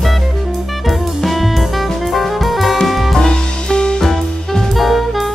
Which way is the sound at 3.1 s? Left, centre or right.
Centre.